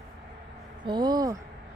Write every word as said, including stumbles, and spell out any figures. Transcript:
โอ้